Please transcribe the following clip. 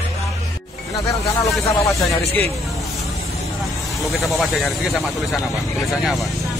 Ini nanti rencana lukis apa wajahnya Rizky? Lukis apa wajahnya Rizky sama tulisan apa? Tulisannya apa?